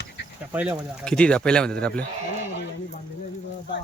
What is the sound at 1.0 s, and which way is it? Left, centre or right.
Speech, centre.